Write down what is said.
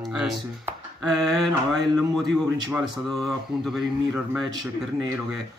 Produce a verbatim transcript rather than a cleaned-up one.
Eh sì. Eh, no, il motivo principale è stato appunto per il mirror match e per Nero che.